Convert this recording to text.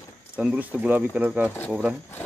तंदुरुस्त गुलाबी कलर का कोबरा है।